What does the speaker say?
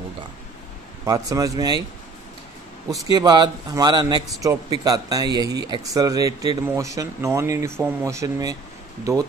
होगा। बात समझ में आई? उसके बाद हमारा नेक्स्ट टॉपिक आता है यही accelerated motion. Non uniform motion में दो